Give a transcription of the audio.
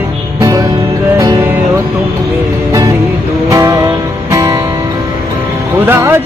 बन गए हो तुम मेरी दुआ। खुदा।